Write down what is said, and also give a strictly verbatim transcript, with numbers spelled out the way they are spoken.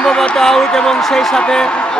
সম্ভবত আউট এবং সেই সাথে।